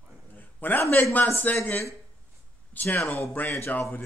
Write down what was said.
When I make my second channel branch off of